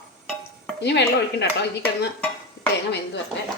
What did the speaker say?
ഇനി വെള്ളം ഒഴിക്കണ്ട കേട്ടോ, ഇതിൽ കിടന്ന് തേങ്ങ വെന്ത് വരട്ടെ.